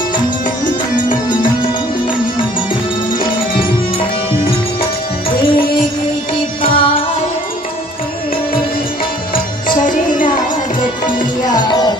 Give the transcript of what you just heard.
एक ही बार शरणागतिया।